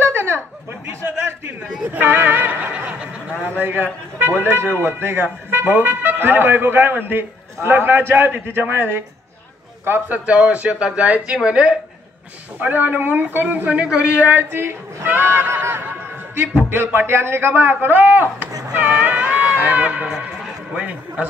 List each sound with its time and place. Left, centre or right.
0.0 s a sound: right
1.6 s a sound: right
3.4 s a man's voice: right; by 11.7 s centre
12.5 s a man's voice: right
14.2 s a man's voice: right
15.6 s a sound: right
16.6 s a man's voice: right
20.1 s a man's voice: centre
20.7 s speech: right